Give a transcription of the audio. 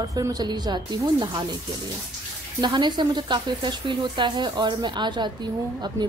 और फिर मैं चली जाती हूँ नहाने के लिए। नहाने से मुझे काफ़ी फ्रेश फील होता है और मैं आ जाती हूँ अपने।